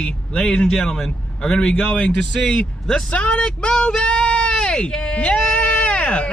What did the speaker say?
Ladies and gentlemen, are going to be going to see the Sonic movie! Yay! Yeah!